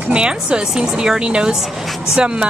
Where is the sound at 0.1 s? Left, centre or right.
Centre.